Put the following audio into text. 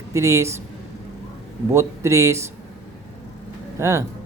31, 32, হ্যাঁ।